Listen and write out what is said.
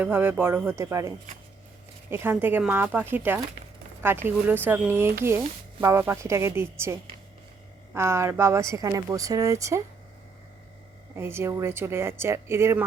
এভাবে বড় হতে পারে। এখান থেকে মা পাখিটা কাঠিগুলো সব নিয়ে গিয়ে বাবা পাখিটাকে দিচ্ছে, আর বাবা সেখানে বসে রয়েছে। এই যে উড়ে চলে যাচ্ছে। আর এদের।